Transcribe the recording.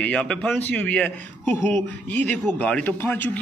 यहाँ पे फंसी हुई है। हो, ये देखो गाड़ी तो फंस चुकी।